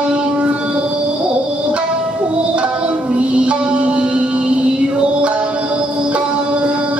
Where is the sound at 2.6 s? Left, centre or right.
Right.